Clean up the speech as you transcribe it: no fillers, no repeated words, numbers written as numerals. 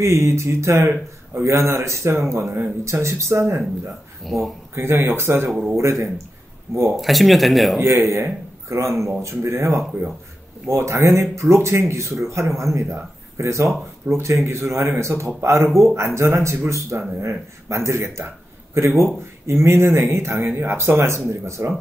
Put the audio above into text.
이 디지털 위안화를 시작한 거는 2014년입니다. 뭐 굉장히 역사적으로 오래된 뭐 한 10년 됐네요. 예. 그런 뭐 준비를 해왔고요. 뭐 당연히 블록체인 기술을 활용합니다. 그래서 블록체인 기술을 활용해서 더 빠르고 안전한 지불 수단을 만들겠다. 그리고 인민은행이 당연히 앞서 말씀드린 것처럼.